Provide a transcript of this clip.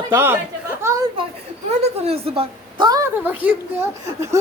Daha. Hayır bak böyle duruyorsun bak. Daha da bakayım diyor.